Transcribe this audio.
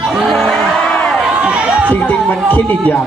จริงๆ มันคิดอีกอย่าง